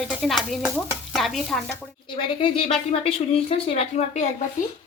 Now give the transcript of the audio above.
এটাকে নামিয়ে নেব, নামিয়ে ঠান্ডা করে। এবার এখানে যে বাটি মাপে সুজি নিয়েছিলাম সেই বাটি মাপে এক বাটি।